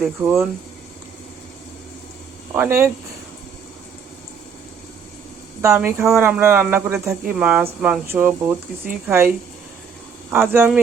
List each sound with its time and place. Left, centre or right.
0.0 s speech: centre
2.5 s speech: centre
5.6 s speech: centre
10.3 s speech: centre